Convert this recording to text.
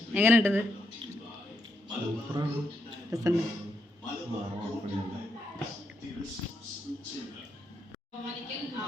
എങ്ങനെയുണ്ടത്? സൂപ്പറാണ്. രസമുണ്ട്. വേറെ കുഴപ്പമില്ല.